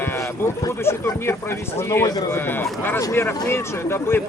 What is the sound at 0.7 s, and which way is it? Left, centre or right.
Speech, left.